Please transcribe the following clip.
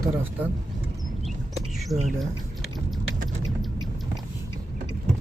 Taraftan şöyle.